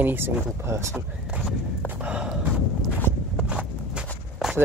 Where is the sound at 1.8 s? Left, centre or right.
Centre.